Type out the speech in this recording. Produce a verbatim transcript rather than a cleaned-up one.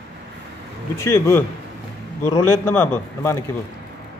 Buchi bu? Bu rulet nima bu? Nimaniki bu?